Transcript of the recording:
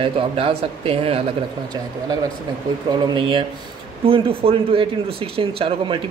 तो आप डाल सकते हैं, अलग रखना चाहें तो अलग रख सकते हैं, कोई प्रॉब्लम नहीं है। 2 into 4 into 8 into 16 चारों का मल्टीप्लाई।